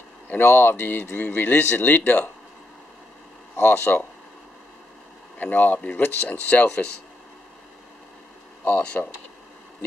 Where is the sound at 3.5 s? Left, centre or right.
Left.